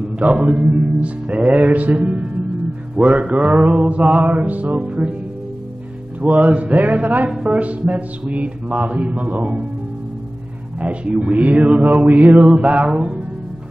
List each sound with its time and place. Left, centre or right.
0.2 s music: right
4.7 s music: centre
6.2 s music: right
10.8 s music: right
12.4 s music: right